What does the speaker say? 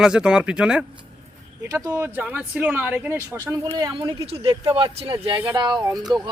আছে তোমার পিছনে? এটা তো জানা ছিল না। আর এখানে শ্মশান বলে এমনই কিছু দেখতে পাচ্ছি না, জায়গাটা অন্ধকার।